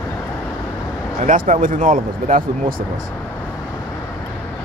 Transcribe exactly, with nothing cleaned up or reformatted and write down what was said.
And that's not within all of us, but that's with most of us.